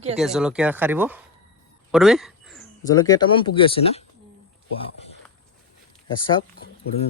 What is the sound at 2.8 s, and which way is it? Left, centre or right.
Speech, centre.